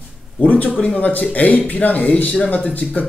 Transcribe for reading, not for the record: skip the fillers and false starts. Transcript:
오른쪽 그림과 같이 AB랑 AC랑 같은 직각.